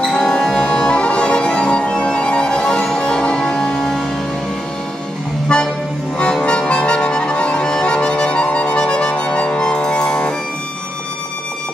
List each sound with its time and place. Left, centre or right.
0.0 s music: centre
5.5 s music: centre